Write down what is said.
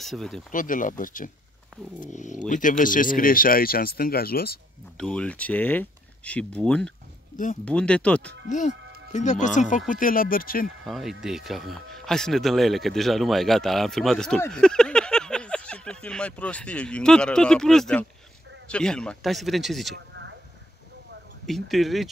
Să vedem. Tot de la Berceni. Uite, vezi ce scrie și aici, în stânga jos? Dulce și bun. Da. Bun de tot. Da. Păi dacă sunt făcute la Berceni. Haide că... Hai să ne dăm la ele, că deja nu mai e gata, am filmat destul. Haide, vezi și tu filmai prostie. Toate prostii. Ce filmai? Hai să vedem ce zice. Interreg.